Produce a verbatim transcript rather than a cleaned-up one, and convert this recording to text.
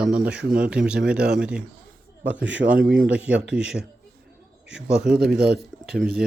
Yandan da şunları temizlemeye devam edeyim. Bakın şu alüminyumdaki yaptığı işe. Şu bakırı da bir daha temizleyelim.